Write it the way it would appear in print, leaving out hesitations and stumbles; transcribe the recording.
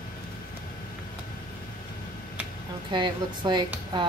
Okay, it looks like